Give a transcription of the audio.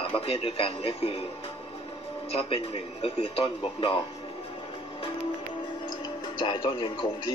ประเภทด้วยกันก็คือ ถ้าเป็น 1 ก็คือต้นบวกดอก จ่ายต้นเงินคงที่